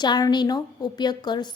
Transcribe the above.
ચાળણીનો ઉપયોગ કરશું.